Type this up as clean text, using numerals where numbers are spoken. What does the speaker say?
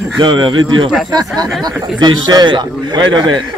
Non, mé an vé di, déchè, wè, non, mé